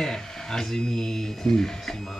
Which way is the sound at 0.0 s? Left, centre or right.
Centre.